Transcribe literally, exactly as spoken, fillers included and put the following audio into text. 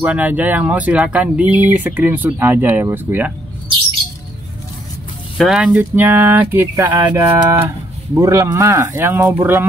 Aja yang mau silakan di screenshot aja ya bosku ya. Selanjutnya kita ada Burlema. Yang mau Burlema.